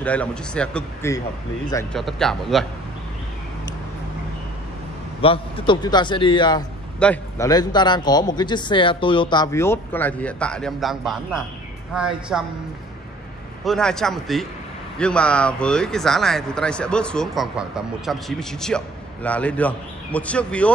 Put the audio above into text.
Thì đây là một chiếc xe cực kỳ hợp lý dành cho tất cả mọi người. Vâng, tiếp tục chúng ta sẽ đi đây, ở đây chúng ta đang có một cái chiếc xe Toyota Vios. Con này thì hiện tại em đang bán là 200, hơn 200 một tí. Nhưng mà với cái giá này thì ta sẽ bớt xuống khoảng tầm 199 triệu là lên đường. Một chiếc Vios.